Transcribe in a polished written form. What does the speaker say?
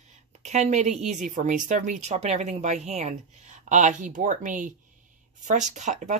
Ken made it easy for me. Instead of me chopping everything by hand, he bought me fresh cut.